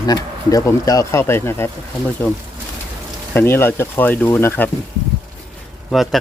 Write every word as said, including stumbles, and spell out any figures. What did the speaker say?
นะเดี๋ยวผมจะเอาเข้าไปนะครับท่านผู้ชม คราวนี้เราจะคอยดูนะครับ ว่าตะ